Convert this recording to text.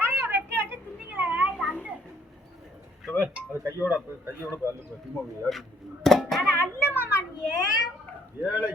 வெட்டி வெட்டி தின்னீங்களே, இது அல்லு. அது கையோட கையோட அள்ளு, சும்மா ஏறி. அட அல்லு மாமா நீ. ஏழை.